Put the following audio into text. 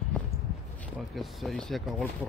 Porque ahí se acabó el.